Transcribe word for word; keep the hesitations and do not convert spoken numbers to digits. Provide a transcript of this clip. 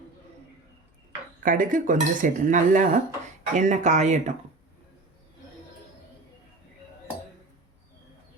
கடுகு கொஞ்சம் சேர்த்து நல்லா எண்ணெய் காயட்டும்.